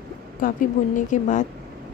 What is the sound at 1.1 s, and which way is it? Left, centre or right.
Speech, left.